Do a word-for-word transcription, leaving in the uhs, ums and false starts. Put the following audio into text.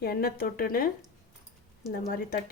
எண்ணெய் தொட்டுன்னு இந்த மாதிரி தட்டி.